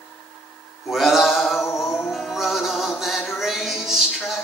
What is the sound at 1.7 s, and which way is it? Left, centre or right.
Music, centre.